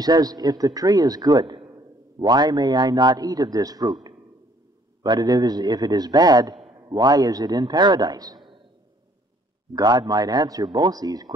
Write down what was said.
Says, if the tree is good, why may I not eat of this fruit? But if it is bad, why is it in paradise? God might answer both these